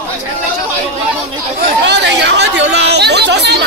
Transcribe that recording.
我哋讓開條路，唔好阻市民。